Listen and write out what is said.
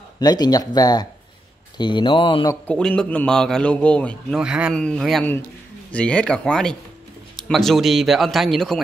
Lấy từ Nhật về thì nó cũ đến mức nó mờ cả logo này, nó han hoen gì hết cả khóa đi. Mặc dù thì về âm thanh thì nó không.